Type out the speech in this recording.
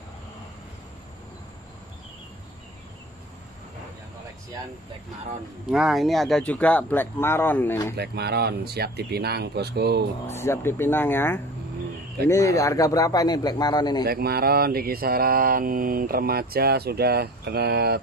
Yang koleksian Black Maron. Nah, ini ada juga Black Maron ini. Black Maron siap dipinang, bosku. Siap dipinang ya. Ini harga berapa ini Black Maron ini? Black Maron di kisaran remaja sudah kena.